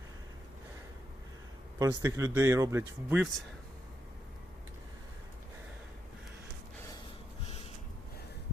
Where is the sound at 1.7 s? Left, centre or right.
Centre.